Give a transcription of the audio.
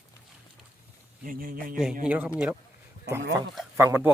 นี่ นี่แล้วครับ นี่แล้ว ฟังมันบวก